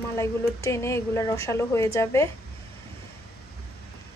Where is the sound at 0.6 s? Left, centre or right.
Centre.